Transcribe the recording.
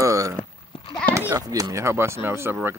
Y'all forgive me. How about some?